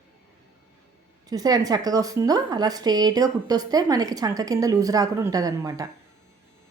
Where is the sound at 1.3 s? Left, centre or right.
Centre.